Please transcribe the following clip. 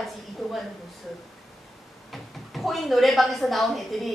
이동하는 모습. 코인 노래방에서 나온 애들이.